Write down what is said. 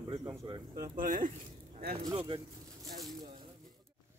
Welcome.